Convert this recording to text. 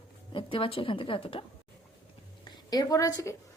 দেখতে পাচ্ছ এখান থেকে এতটা। এরপর আছে কি?